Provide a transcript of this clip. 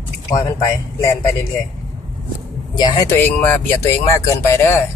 ปล่อยมันไปแล่นไปเรื่อยๆอย่าให้ตัวเองมาเบียดตัวเองมากเกินไปเด้อ